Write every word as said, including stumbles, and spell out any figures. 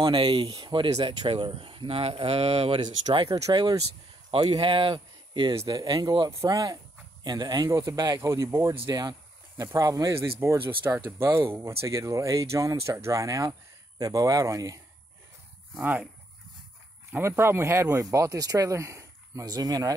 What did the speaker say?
On a, what is that trailer? Not, uh, what is it? Stryker trailers. All you have is the angle up front and the angle at the back holding your boards down. And the problem is these boards will start to bow once they get a little age on them, start drying out, they'll bow out on you. All right. Only problem we had when we bought this trailer, I'm gonna zoom in right.